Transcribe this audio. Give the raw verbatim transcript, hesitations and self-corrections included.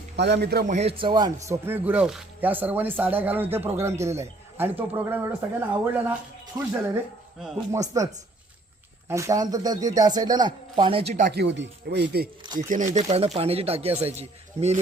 माझा मित्र महेश चव्हाण, स्वप्नील गुरव या सर्वांनी साड्या घालून इथे प्रोग्राम केलेला आहे आणि तो प्रोग्राम एवढा सगळ्यांना आवडला ना, खुश झालं रे, खूप मस्तच. आणि त्यानंतर त्या ते त्या साईडला ना पाण्याची टाकी होती. हे बघ इथे इथे ना इथे पहिल्यांदा पाण्याची टाकी असायची. मी.